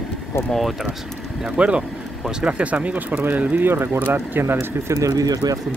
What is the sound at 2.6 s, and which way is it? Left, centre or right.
Speech, right.